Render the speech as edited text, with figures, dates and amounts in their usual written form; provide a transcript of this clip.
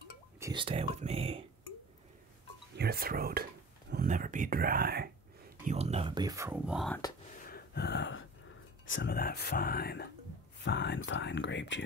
If you stay with me, your throat will never be dry. You will never be for want of some of that fine, fine, fine grape juice.